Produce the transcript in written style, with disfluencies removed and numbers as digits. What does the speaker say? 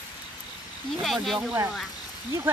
1块钱就够了。 1块。